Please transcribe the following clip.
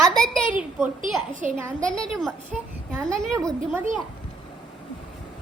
ഞാൻ തന്നെ ഒരു പൊട്ടിയാ, പക്ഷെ ഞാൻ തന്നെ ഒരു ബുദ്ധിമതിയാ.